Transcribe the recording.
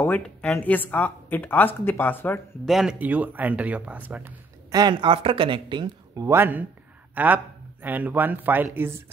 It and it asks the password, then you enter your password. And after connecting, one app and one file is